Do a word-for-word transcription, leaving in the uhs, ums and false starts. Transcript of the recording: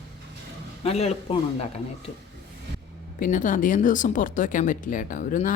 നല്ല എളുപ്പമാണ് ഉണ്ടാക്കാനായിട്ട്. പിന്നെ അത് അധികം ദിവസം പുറത്ത് വയ്ക്കാൻ പറ്റില്ല കേട്ടോ. ഒരു.